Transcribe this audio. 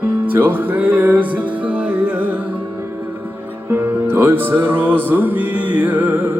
Тьохкає, зітхає, той все розуміє.